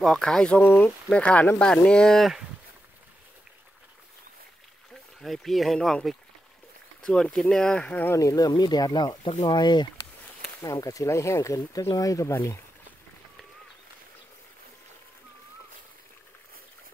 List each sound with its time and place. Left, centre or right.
0.0 s speech: centre
0.6 s speech: left
1.1 s speech: centre
5.2 s speech: centre
7.9 s speech: left
8.2 s speech: left
10.6 s speech: left